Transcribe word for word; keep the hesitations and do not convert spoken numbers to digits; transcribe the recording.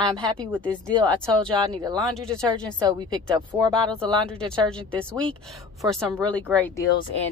I'm happy with this deal. I told y'all I need a laundry detergent, so we picked up four bottles of laundry detergent this week for some really great deals. And